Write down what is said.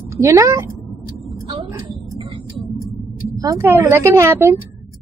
You're not? Okay, well that can happen.